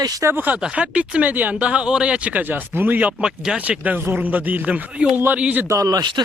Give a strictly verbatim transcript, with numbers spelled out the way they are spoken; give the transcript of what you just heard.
İşte bu kadar. Ha, bitmedi yani, daha oraya çıkacağız. Bunu yapmak gerçekten zorunda değildim. Yollar iyice darlaştı.